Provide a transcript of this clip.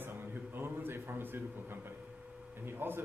Someone who owns a pharmaceutical company, and he also